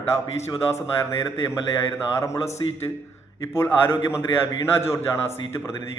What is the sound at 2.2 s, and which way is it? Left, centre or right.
A man's voice, left.